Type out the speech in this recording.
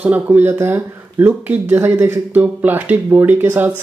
आपको मिल जाता है। लुक की जैसा कि देख सकते हो प्लास्टिक बॉडी के साथ।